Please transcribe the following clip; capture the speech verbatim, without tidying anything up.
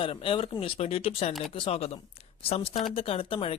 ഏവർക്കും news point YouTube ചാനലിലേക്ക് സ്വാഗതം. സംസ്ഥാനത്ത് കനത്ത മഴ.